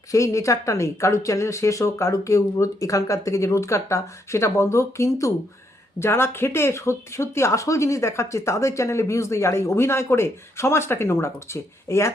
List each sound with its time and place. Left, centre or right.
0.1 s speech: left